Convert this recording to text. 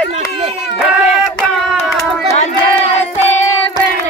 काजल से।